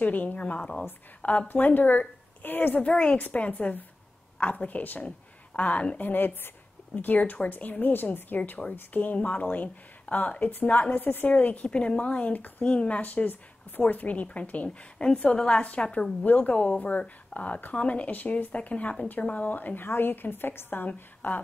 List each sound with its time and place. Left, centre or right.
0.0 s speech: left
1.5 s a woman's voice: left
6.0 s a woman's voice: left
8.4 s speech: left
11.7 s a woman's voice: centre
15.6 s a woman's voice: left
16.3 s speech: left
16.5 s a woman's voice: left